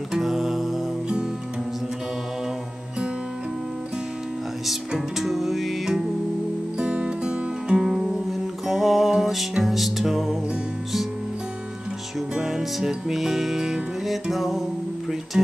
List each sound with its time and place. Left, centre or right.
0.1 s music: centre
4.6 s music: centre
6.8 s music: centre
12.4 s music: centre
15.3 s speech: centre